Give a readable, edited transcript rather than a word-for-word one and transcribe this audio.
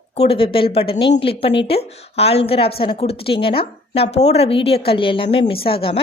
கூடவே பெல் பட்டனையும் கிளிக் பண்ணிவிட்டு ஆளுங்கிற ஆப்ஷனை கொடுத்துட்டிங்கன்னா நான் போடுற வீடியோக்கள் எல்லாமே மிஸ் ஆகாமல்.